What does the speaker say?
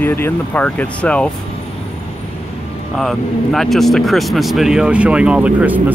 Did in the park itself. Not just a Christmas video showing all the Christmas